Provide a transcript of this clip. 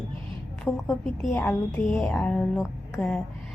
ফুলকপি দিয়ে, আলু দিয়ে আর হলো।